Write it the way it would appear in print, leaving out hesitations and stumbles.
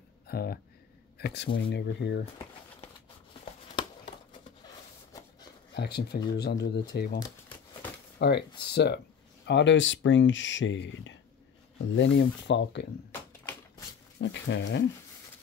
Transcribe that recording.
X-Wing over here. Action figures under the table. All right, so Auto Spring Shade, Millennium Falcon. Okay.